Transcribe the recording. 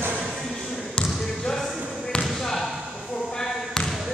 Continue shooting. If Justin can make the shot before Patrick.